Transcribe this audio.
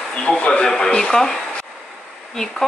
이거까지 해봐요. 이거? 이거?